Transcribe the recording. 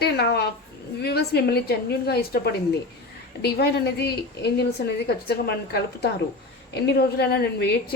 నా వ్యూవర్స్ మిమ్మల్ని జెన్యున్గా ఇష్టపడింది. డివైన్ అనేది, ఏంజల్స్ అనేది ఖచ్చితంగా మనల్ని కలుపుతారు. ఎన్ని రోజులైనా నేను వెయిట్.